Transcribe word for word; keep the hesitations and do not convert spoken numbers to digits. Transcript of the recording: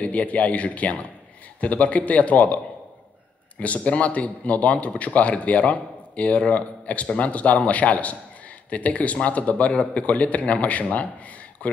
Įdėt ją į žiurkėną. Tai dabar kaip tai atrodo? Visų pirma, tai naudojam trupučiuką hardvėro ir eksperimentus darom lašeliuose. Tai tai, ką jūs matot dabar, yra pikolitrinė mašina.